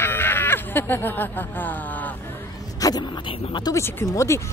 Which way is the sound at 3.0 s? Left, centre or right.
Left.